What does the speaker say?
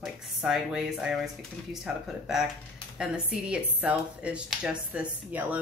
Like sideways. I always get confused how to put it back. And the CD itself is just this yellow.